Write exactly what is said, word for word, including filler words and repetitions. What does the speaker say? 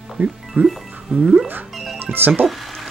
It's simple.